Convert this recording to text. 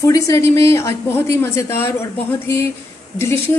Food is ready में आज बहुत ही मज़ेदार और बहुत ही डिलीशियस।